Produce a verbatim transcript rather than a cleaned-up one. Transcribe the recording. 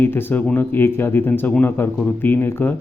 इथे सहगुणक एक आहे, आधी त्यांचा गुणाकार करू. तीन एक.